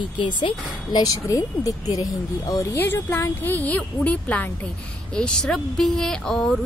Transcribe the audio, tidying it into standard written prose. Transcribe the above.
तरीके से lush green दिखती रहेंगी। और ये जो प्लांट है ये उड़ी प्लांट है, ये श्रब भी है और।